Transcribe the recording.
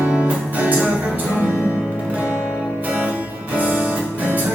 และเธอก็ทน